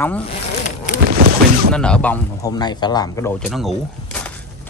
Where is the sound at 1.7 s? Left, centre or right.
Centre.